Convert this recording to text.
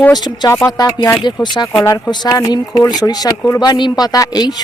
চা পাতা, পেঁয়াজের খোসা, কলার খোসা, নিম খোল, সরিষার খোল বা নিম পাতা, এই।